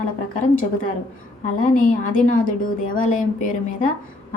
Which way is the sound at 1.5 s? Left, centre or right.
Left.